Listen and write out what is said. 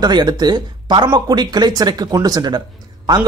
அடுத்து பரமக்குடி கிளை சிறைக்கு கொண்டு சென்றனர். அங்கு